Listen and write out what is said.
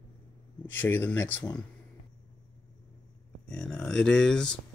Let me show you the next one. And it is.